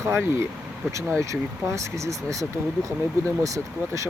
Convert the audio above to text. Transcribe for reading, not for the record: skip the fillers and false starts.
Пасхалії, починаючи від Пасхи, зіслання Святого Духа, ми будемо святкувати ще.